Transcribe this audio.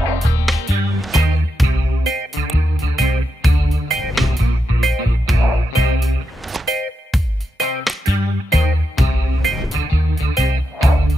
(no speech)